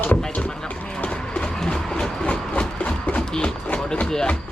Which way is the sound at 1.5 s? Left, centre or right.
Centre.